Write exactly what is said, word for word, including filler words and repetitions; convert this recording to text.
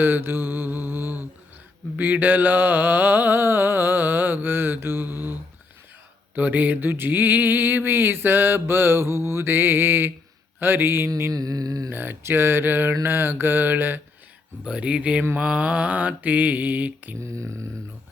ಬಿಡಲಾಗದು. ತೊರೆದು ಜೀವಿಸಬಹುದೇ ಹರಿ ನಿನ್ನ ಚರಣಗಳ, ಬರಿದೆ ಮಾತೇಕಿನ್ನು.